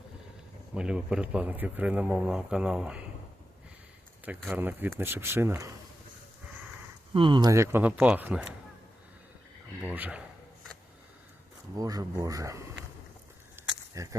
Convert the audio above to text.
Ми любі передплатники україномовного каналу. Так гарно квітне шипшина. А як вона пахне. Боже. Боже, Боже. Яка